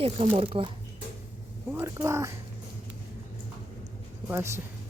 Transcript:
Яка морква? Морква. Ваша.